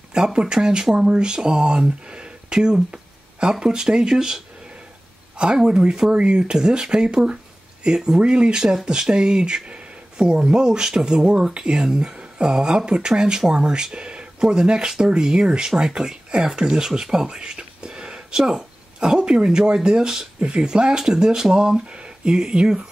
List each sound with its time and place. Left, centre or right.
0.1 s speech: right
5.4 s speech: right
18.4 s speech: centre
18.9 s speech: right